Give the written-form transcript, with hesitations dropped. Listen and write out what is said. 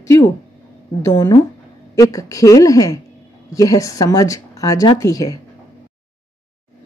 मृत्यु दोनों एक खेल हैं, यह समझ आ जाती है।